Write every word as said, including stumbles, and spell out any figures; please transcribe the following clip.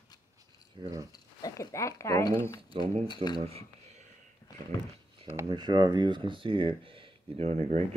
Check it out. Look at that, guys. Don't move. Don't move too much. Try to, try to make sure our viewers can see it. You're doing a great job.